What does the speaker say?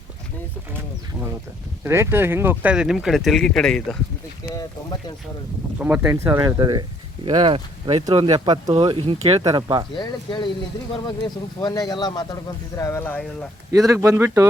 15 ದಿವ್ಸಕ್ಕೆ ನೋಡ್ಬೇಕು. ಹೋಗುತ್ತೆ. ರೇಟ್ ಹೆಂಗೆ ಹೋಗ್ತಾ ಇದೆ ನಿಮ್ಮ ಕಡೆ, ತೆಲಗಿ ಕಡೆ ಇದು? ಇದಕ್ಕೆ 98,000. 98,000 ಹೇಳ್ತಾ ಇದೆ. ಈಗ ರೈತರು ಒಂದು 70 ಹಿಂಗೆ ಕೇಳ್ತಾರಪ್ಪ. ಕೇಳಿ ಕೇಳಿ ಇಲ್ಲಿ ಇದ್ರಿಗೆ ಬರ್ಬೇಕ್ರಿ. ಸುಮ್ ಫೋನ್ಯಾಗೆಲ್ಲ ಮಾತಾಡ್ಕೊಂತಿದ್ರೆ ಅವೆಲ್ಲ ಆಗಿಲ್ಲ. ಇದ್ರಿಗೆ ಬಂದ್ಬಿಟ್ಟು.